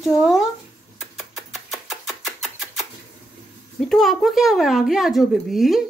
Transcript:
मिट्टू आपको क्या हुआ है? आगे आ जाओ बेबी।